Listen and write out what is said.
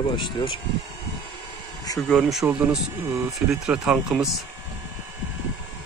Başlıyor. Şu görmüş olduğunuz filtre tankımız.